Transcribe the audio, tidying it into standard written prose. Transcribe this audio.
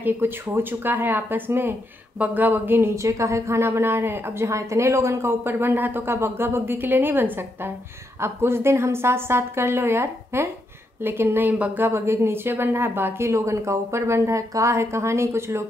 कि कुछ हो चुका है आपस में, बग्गा बग्गी नीचे का है खाना बना रहे हैं। अब जहाँ इतने लोगन का ऊपर बन रहा है तो का बग्गा बग्गी के लिए नहीं बन सकता है? अब कुछ दिन हम साथ साथ कर लो यार, हैं, लेकिन नहीं, बग्गा बग्गी के नीचे बन रहा है, बाकी लोगन का ऊपर बन रहा है। का है कहानी, कुछ लोग।